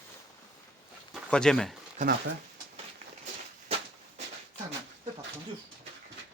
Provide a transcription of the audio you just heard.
Kładziemy kanapę. Sarna, wypadł stąd już.